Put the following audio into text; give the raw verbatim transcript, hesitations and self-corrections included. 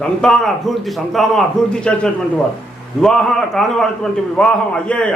సంతాన అభివృద్ధి, సంతానం అభివృద్ధి చేసేటువంటి వాడు, వివాహాలు కాని వారి వివాహం అయ్యే.